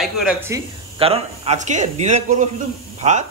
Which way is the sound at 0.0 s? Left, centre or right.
Centre.